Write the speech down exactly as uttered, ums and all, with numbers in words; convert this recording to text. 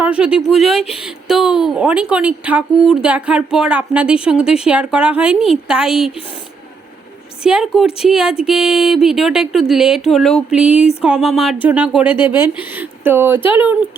সরস্বতী পুজোয়। তো অনেক অনেক ঠাকুর দেখার পর আপনাদের সঙ্গে তো শেয়ার করা হয়নি, তাই শেয়ার করছি আজকে। ভিডিওটা একটু লেট হলেও প্লিজ ক্ষমা মার্জনা করে দেবেন। তো চলুন।